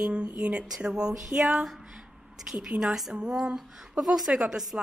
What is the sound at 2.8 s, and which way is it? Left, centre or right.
A woman's voice, centre.